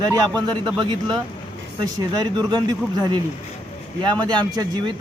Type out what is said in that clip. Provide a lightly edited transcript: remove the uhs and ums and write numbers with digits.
जरी आपण जर इथं बघितलं तर शेजारी दुर्गंधी खूप झालेली. यामध्ये आमच्या जीवित.